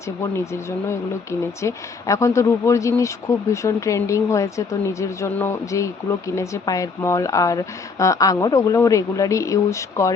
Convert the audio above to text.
বোন নিজের জন্য এগুলো কিনেছে। এখন তো রূপোর জিনিস খুব ভীষণ ট্রেন্ডিং হয়েছে, তো নিজের জন্য যেইগুলো কিনেছে পায়ের মল আর আঙট, ওগুলো রেগুলারই ইউজ করে।